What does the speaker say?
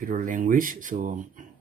Language. So.